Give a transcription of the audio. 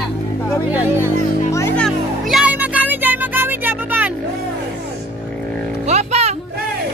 Magawidan. O, isa. Yay, magawid, yay, magawid, yay, baban. Wapa.